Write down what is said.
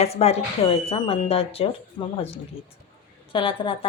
Gas बारीक ठेवायचा, मंद आचेवर मग भाजून घ्यायचं. चला तर आता.